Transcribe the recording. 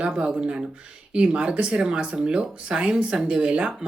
బాగున్నాను. ఈ మార్గశిర మాసంలో సాయం సంధ్య వేళ.